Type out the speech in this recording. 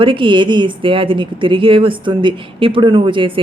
ఎవరికి ఏది ఇస్తే అది నీకు తిరిగే వస్తుంది. ఇప్పుడు నువ్వు చేసే.